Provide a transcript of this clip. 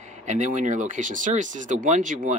And then when your location services, the ones you want